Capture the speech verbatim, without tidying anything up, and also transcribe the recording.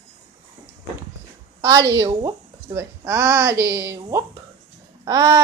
Allez, hop, давай. Allez, hop.